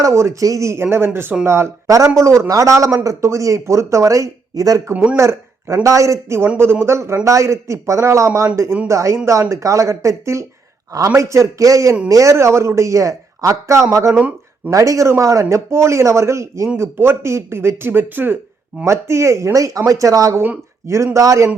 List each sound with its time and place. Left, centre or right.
0.0 s a man's voice: right
5.1 s a man's voice: right
14.1 s a sound: centre
14.7 s a man's voice: right
18.9 s a man's voice: right
19.5 s a man's voice: right